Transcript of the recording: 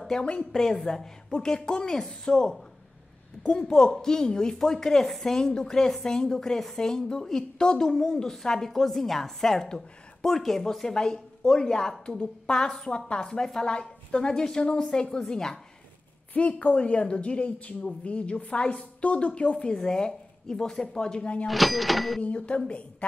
Até uma empresa, porque começou com um pouquinho e foi crescendo, crescendo, crescendo e todo mundo sabe cozinhar, certo? Porque você vai olhar tudo passo a passo, vai falar: Dona Dirce, eu não sei cozinhar. Fica olhando direitinho o vídeo, faz tudo o que eu fizer e você pode ganhar o seu dinheirinho também, tá?